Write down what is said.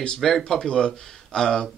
It's very popular.